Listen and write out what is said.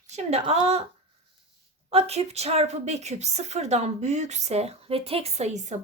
Şimdi A küp çarpı B küp sıfırdan büyükse ve tek sayıysa.